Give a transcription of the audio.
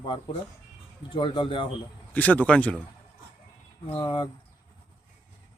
বার করে জল টল দেওয়া হলো। কিসের দোকান ছিল?